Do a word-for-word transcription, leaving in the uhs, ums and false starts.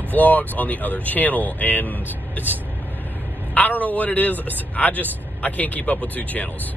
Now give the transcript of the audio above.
Vlogs on the other channel, and it's, I don't know what it is. I just, I can't keep up with two channels.